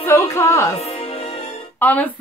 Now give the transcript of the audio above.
So class. Honestly.